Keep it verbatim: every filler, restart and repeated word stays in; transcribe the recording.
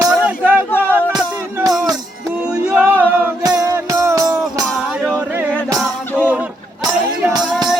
করেছে গো নাতিনর দুইও গেল ভাইরে ডাকর।